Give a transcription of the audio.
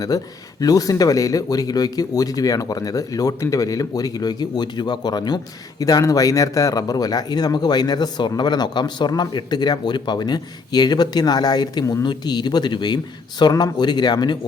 ലൂസിന്റെ വിലയിൽ ഒരു കിലോയ്ക്ക് 1 രൂപയാണ് കുറഞ്ഞത്. ലോട്ടിന്റെ വിലയിലും ഒരു കിലോയ്ക്ക് 1 രൂപ കുറഞ്ഞു. ഇതാണ് വൈകുന്നേരത്തെ റബ്ബർ വില. ഇനി നമുക്ക് വൈകുന്നേരത്തെ സ്വർണ്ണ വില നോക്കാം. സ്വർണം 8 ഗ്രാം ഒരു പവന് 74,320 രൂപയും സ്വർണം ഒരു ഗ്രാമിന്